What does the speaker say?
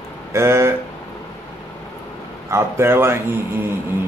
É a tela em